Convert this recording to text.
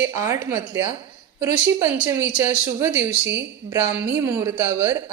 8 मधल्या ऋषी पंचमीच्या शुभ दिवशी ब्राह्मी मुहूर्तावर.